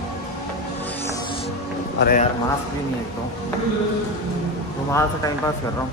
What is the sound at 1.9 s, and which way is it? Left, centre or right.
Speech, left.